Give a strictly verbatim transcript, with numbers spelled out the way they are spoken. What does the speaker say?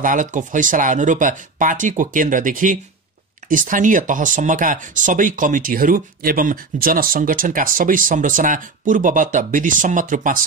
अदालतको फैसला अनुरूप पार्टीको केन्द्रदेखि स्थानीय तहसम्मका सबै कमिटिहरू एवं जनसंगठनका सबै संरचना पूर्ववत विधिसम्मत रूपमा।